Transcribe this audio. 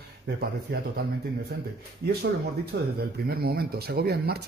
le parecía totalmente indecente. Y eso lo hemos dicho desde el primer momento. Segovia en Marcha.